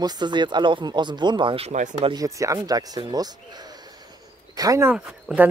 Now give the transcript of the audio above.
Musste sie jetzt alle aus dem Wohnwagen schmeißen, weil ich jetzt hier andachseln muss. Keiner. Und dann